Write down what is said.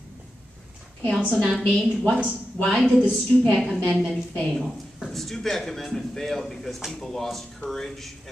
Okay, also not named, why did the Stupak Amendment fail? The Stupak Amendment failed because people lost courage.